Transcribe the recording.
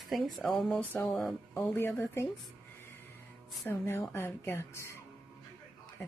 Things, almost all the other things. So now I've got a